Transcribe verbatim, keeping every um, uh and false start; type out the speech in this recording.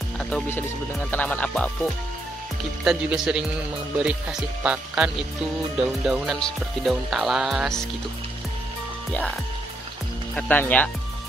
Atau bisa disebut dengan tanaman apu-apu. Kita juga sering memberi kasih pakan itu daun-daunan seperti daun talas gitu. Ya, katanya.